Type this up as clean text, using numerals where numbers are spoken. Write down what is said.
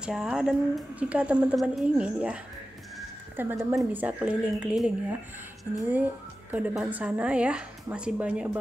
Dan jika teman-teman ingin ya, teman-teman bisa keliling-keliling ya. Ini ke depan sana ya, masih banyak.